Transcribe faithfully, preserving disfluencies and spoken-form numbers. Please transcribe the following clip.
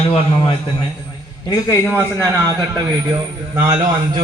പറഞ്ഞ മാതിരി തന്നെ എനിക്ക് കഴിഞ്ഞ മാസം ഞാൻ ആകെ ഇട്ട വീഡിയോ നാലോ അഞ്ചോ.